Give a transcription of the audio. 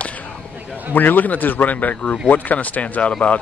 When you're looking at this running back group, what kind of stands out about